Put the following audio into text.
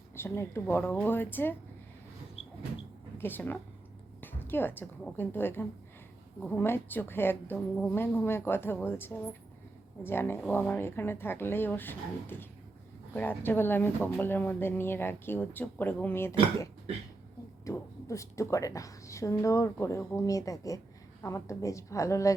সোনা একটু বড়ও হয়েছে। কে সোনা, কী হয়েছে? ও কিন্তু এখানে ঘুমের চোখে একদম ঘুমে ঘুমে কথা বলছে। আবার জানে ও আমার এখানে থাকলেই ওর শান্তি। রাত্রেবেলা আমি কম্বলের মধ্যে নিয়ে রাখি, ও চুপ করে ঘুমিয়ে থাকে, একটু দুষ্টু করে না, সুন্দর করে ঘুমিয়ে থাকে। আমার তো বেশ ভালো লাগে।